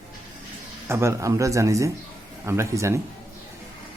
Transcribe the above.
আবার আমরা জানি যে, আমরা কি জানি?